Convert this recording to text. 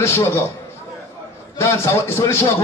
The show go. Dance, it's where the show go.